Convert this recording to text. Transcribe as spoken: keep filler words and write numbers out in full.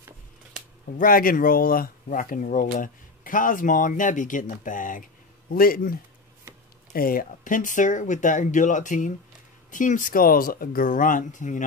Rag'n'Rolla, Rock'n'Rolla, Cosmog, Nebby, get in the bag. Litten, a Pinsir with that guillotine. Team Skull's Grunt, you know.